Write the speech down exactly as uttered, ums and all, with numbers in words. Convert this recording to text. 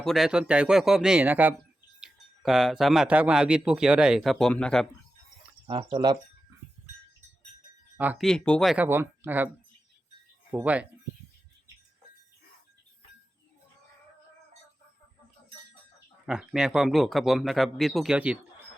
ผู้ใดสนใจควายครบนี่นะครับ ก็สามารถทักมาหาวิทย์ผู้เขียวได้ครับผมนะครับ อ่ะสำหรับ อ่ะพี่ปลูกไว้ครับผมนะครับ ปลูกไว้ อ่ะแม่ความลูกครับผมนะครับวิทย์ผู้เขียวจิต